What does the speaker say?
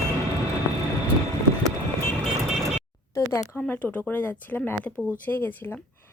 তো দেখো আমরা টোটো করে যাচ্ছিলাম, মেলাতে পৌঁছে গেছিলাম।